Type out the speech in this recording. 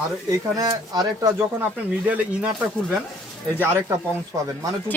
আর এখানে আরেকটা, যখন আপনি মিডল ইনারটা খুলবেন, এই যে আরেকটা পাউন্স পাবেন, মানে।